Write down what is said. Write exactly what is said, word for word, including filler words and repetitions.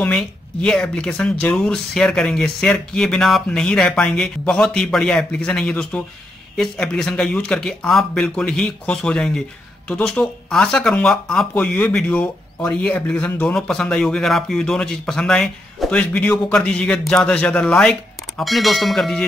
में ये एप्लीकेशन जरूर शेयर करेंगे, शेयर किए बिना आप नहीं रह पाएंगे। बहुत ही बढ़िया एप्लीकेशन है ये दोस्तों। इस एप्लीकेशन का यूज करके आप बिल्कुल ही खुश हो जाएंगे। तो दोस्तों आशा करूंगा आपको ये वीडियो और ये एप्लीकेशन दोनों पसंद आई होगी। अगर आपको ये दोनों चीज़ पसंद आए तो इस वीडियो को कर दीजिएगा ज़्यादा से ज़्यादा लाइक, अपने दोस्तों में कर दीजिए।